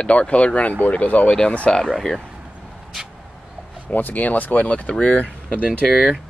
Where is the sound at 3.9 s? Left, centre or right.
Left.